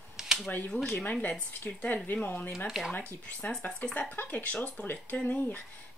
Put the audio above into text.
Voyez-vous, j'ai même de la difficulté à lever mon aimant tellement qu'il est puissant. C'est parce que ça prend quelque chose pour le tenir.